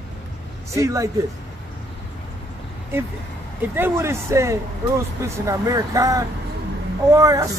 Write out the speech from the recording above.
See, like this. If they would have said Errol Spence and Amir Khan, oh, all right, I